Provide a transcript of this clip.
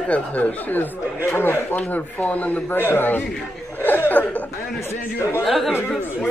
Look at her. She's on her phone in the background. I understand you have.